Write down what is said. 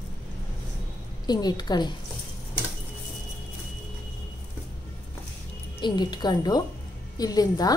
ಹಿಂಗೆ ಇಟ್ಕೊಳ್ಳಿ. ಹಿಂಗೆ ಇಟ್ಕೊಂಡು ಇಲ್ಲಿಂದ.